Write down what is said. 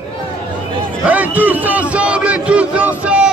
Et tous ensemble, et tous ensemble.